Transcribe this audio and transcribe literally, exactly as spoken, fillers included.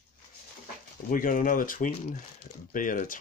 We got another twin, be it a